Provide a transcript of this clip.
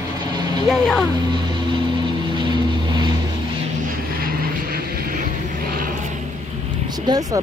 Yeah. She does a